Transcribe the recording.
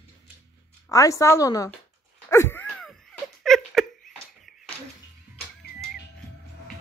Ay sal onu.